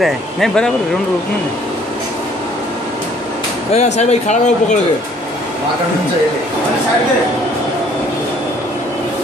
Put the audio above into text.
नहीं बराबर రెండు रुकना। साहब भाई खड़ा रहो पकड़ के।